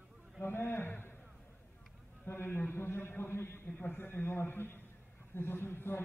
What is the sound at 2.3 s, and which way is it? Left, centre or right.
A man's voice, left.